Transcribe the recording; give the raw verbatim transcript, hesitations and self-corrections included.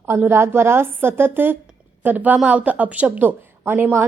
અનુરાગ દ્વારા સતત કરવામાં આવતા અપશબ્દો અને.